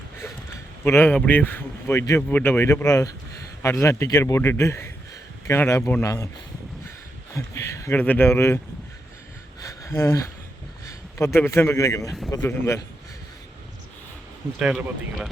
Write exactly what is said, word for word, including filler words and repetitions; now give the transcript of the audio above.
பிறகு அப்படியே போயிட்டு வீட்டை போயிட்டு அப்புறம் அடுத்த நாள் டிக்கெட் போட்டுட்டு கனடா போனாங்க. கிட்டத்தட்ட ஒரு அஹ், பத்து வருஷம் இருக்கு நினைக்கிறேன். பத்து வருஷம் தான். டயரில் பார்த்தீங்களா?